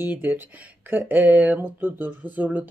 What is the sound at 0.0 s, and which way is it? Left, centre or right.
A woman's voice, right.